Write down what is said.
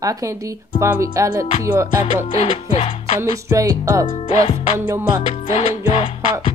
I can't define reality or act on any hints. Tell me straight up what's on your mind. Feeling your heart.